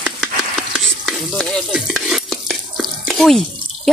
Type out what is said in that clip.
Uy.